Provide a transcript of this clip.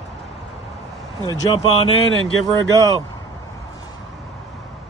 I'm gonna jump on in and give her a go.